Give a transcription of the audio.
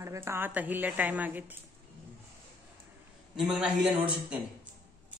ಮಾಡ್ಬೇಕು ಆತ, ಇಲ್ಲೇ ಟೈಮ್ ಆಗೈತಿ. ನಿಮಗೆ ನಾ ಹೀಲೆ ನೋಡಿ ಸಿಗ್ತೇನೆ.